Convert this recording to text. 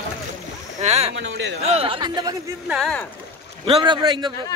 பண்ண முடியாது. இந்த பக்கம் திருப்பினா. Bro bro bro இங்க.